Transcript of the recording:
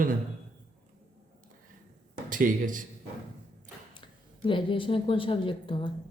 না। ঠিক আছে। গ্র্যাজুয়েশনে কোন সাবজেক্ট তোমার?